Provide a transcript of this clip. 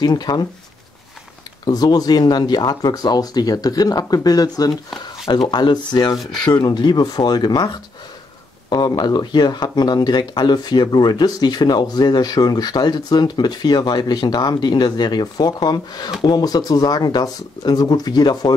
Ziehen kann. So sehen dann die Artworks aus, die hier drin abgebildet sind. Also alles sehr schön und liebevoll gemacht. Also hier hat man dann direkt alle vier Blu-ray Discs, die ich finde auch sehr, sehr schön gestaltet sind, mit vier weiblichen Damen, die in der Serie vorkommen. Und man muss dazu sagen, dass in so gut wie jeder Folge